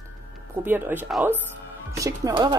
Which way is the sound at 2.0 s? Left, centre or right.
Centre.